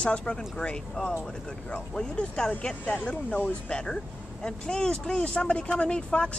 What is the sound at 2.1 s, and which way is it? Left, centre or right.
Speech, centre.